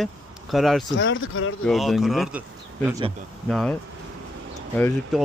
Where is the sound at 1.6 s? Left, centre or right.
Centre.